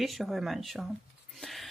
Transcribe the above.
Більшого і меншого.